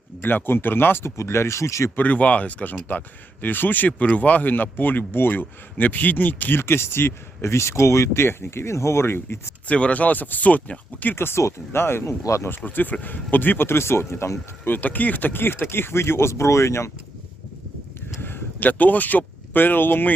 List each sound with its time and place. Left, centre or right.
0.2 s speech: left
2.0 s speech: left
9.6 s speech: centre
11.1 s speech: left
12.0 s speech: left
12.5 s speech: left
18.2 s speech: left